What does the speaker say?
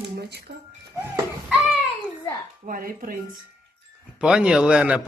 Сумочка. Ельза. Варя і принц. Пані Олена.